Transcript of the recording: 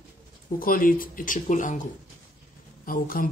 We'll call it a triple angle. And we'll come